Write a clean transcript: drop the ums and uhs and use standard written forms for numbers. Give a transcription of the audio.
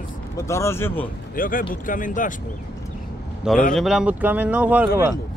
Bu дорожный bu. Yo'q, butkamindash bu. Дорожный bilan butkamin nima farqi bor?